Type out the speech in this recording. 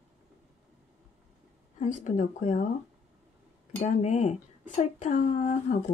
한 스푼 넣고요. 그 다음에 설탕하고.